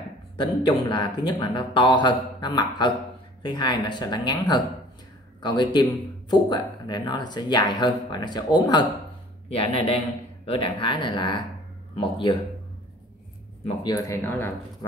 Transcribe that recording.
Tính chung là thứ nhất là nó to hơn, nó mập hơn, thứ hai nó sẽ là ngắn hơn. Còn cái kim phút á, để nó sẽ dài hơn và nó sẽ ốm hơn. Giờ này đang ở trạng thái này là 1 giờ. 1 giờ thì nó là.